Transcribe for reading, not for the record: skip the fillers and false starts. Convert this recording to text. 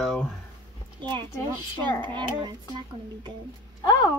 Yeah, if you don't stay on camera, it's not going to be good. Oh.